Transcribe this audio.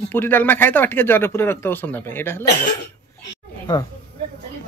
ପୁରୀ ଡାଲମା ଖାଇଦେବା, ଟିକେ ଜରରେ ପୁରୀ ରଖିଦେବ ସୁନା ପାଇଁ, ଏଇଟା ହେଲା। ହଁ।